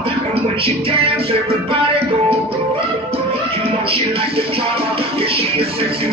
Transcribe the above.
And when she dance, everybody go. You know she like the drama. Yeah, she a sexy.